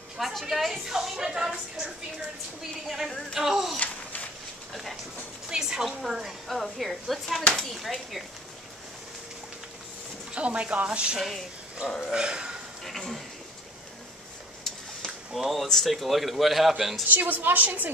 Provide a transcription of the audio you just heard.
Watch you guys. Please help me. My daughter's cut her finger. It's bleeding and I'm, oh. Okay. Please help her. Oh, here. Let's have a seat right here. Oh my gosh. Hey. All right. Well, let's take a look at what happened. She was washing some